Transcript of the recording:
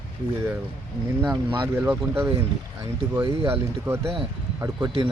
నిన్న మాకు తెలియకుండా పోయింది. ఆ ఇంటికి పోయి వాళ్ళ ఇంటికి పోతే ఆడు కొట్టిండు.